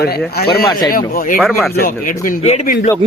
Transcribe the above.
Parmar સાહેબનું. પરમાર સાહેબનું. Admin block.